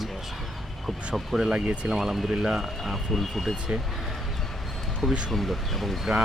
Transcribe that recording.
খুব শখ করে লাগিয়েছিলাম, আলহামদুলিল্লাহ ফুল ফুটেছে, খুবই সুন্দর। এবং